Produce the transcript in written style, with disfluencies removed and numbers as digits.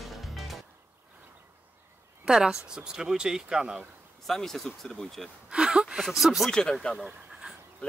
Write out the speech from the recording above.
Teraz. Subskrybujcie ich kanał. Sami się subskrybujcie. Subskrybujcie ten kanał.